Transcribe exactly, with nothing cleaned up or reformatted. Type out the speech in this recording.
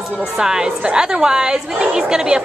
Little size, but otherwise we think he's gonna be a